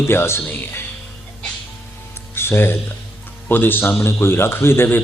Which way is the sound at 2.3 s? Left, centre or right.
Left.